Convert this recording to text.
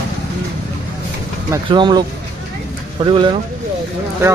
Maximum ଲୋକ୍ ସରିଗଲେନ।